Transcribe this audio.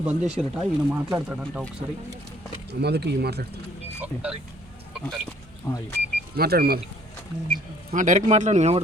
బంద్ చేసిరట, ఈయన మాట్లాడతాడంట ఒకసారి. మధుకి మాట్లాడుతా. మాట్లాడు మధు. డైరెక్ట్ మాట్లాడు, వినబడుతుంది.